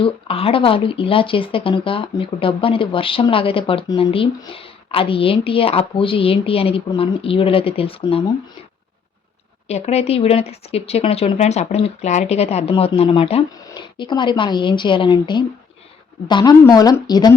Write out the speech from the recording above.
ఆడవాళ్ళు ఇలా చేస్తే కనుక మీకు డబ్బు అనేది వర్షం లాగైతే పడుతుందండి. అది ఏంటి, ఆ పూజ ఏంటి అనేది ఇప్పుడు మనం ఈ వీడియోలో అయితే తెలుసుకుందాము. ఎక్కడైతే ఈ వీడియోని అయితే స్కిప్ చేయకుండా చూడండి ఫ్రెండ్స్, అప్పుడే మీకు క్లారిటీగా అయితే అర్థమవుతుంది అనమాట. ఇక మరి మనం ఏం చేయాలనంటే, ధనం మూలం ఇదం.